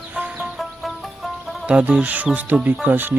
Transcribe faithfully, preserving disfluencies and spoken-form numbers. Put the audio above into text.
তাদের সুস্থ বিকাশ।